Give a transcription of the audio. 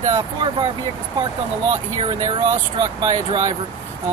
Four of our vehicles parked on the lot here, and they were all struck by a driver.